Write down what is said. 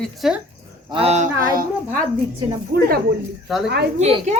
দিচ্ছে। না, আইবুড়ো ভাত দিচ্ছে না, ভুলটা বললি। তাহলে কি? আইবুড়োকে।